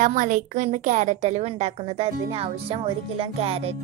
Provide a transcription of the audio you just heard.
അസ്സലാമു അലൈക്കും. ഇന്ന് ക്യാരറ്റ് ഹലുവ ഉണ്ടാക്കുന്നത്. അതിനാവശ്യം 1 കിലോ ക്യാരറ്റ്.